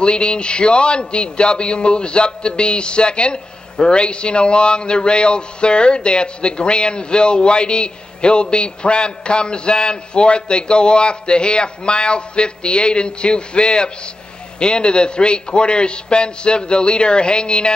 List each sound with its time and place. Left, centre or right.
0.0 s speech: left